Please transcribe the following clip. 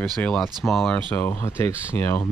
Obviously a lot smaller, so it takes, you know,